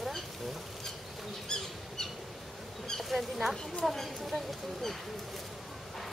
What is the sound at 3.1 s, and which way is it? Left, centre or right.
Speech, centre.